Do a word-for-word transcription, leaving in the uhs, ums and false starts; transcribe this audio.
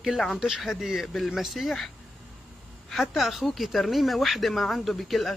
كلها عم تشهدي بالمسيح. حتى أخوك ترنيمة وحدة ما عنده بكل.